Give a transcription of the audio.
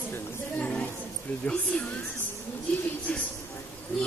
Загорайте, веселитесь, не делитесь.